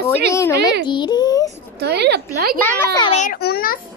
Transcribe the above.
Oye, no me tires. Estoy en la playa. Vamos a ver unos.